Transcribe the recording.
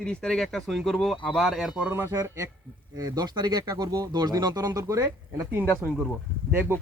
30 তারিখে একটা সোয়িং করব, আবার এর পরের মাসের 10 তারিখে একটা করব, 10 দিন অন্তর অন্তর করে এটা তিনটা সোয়িং করব। দেখবো।